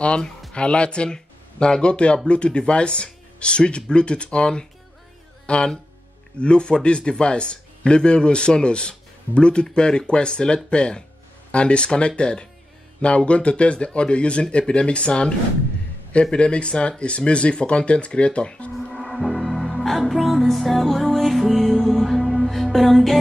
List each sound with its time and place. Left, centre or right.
0.5 s a man's voice: left
18.9 s music: centre